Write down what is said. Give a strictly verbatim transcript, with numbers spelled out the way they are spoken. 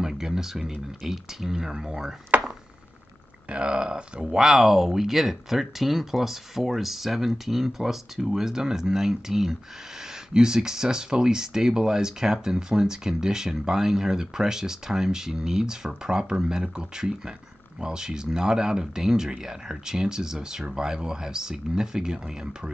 My goodness, we need an eighteen or more. Uh, wow, we get it. thirteen plus four is seventeen, plus two wisdom is nineteen. You successfully stabilize Captain Flint's condition, buying her the precious time she needs for proper medical treatment. While she's not out of danger yet, her chances of survival have significantly improved.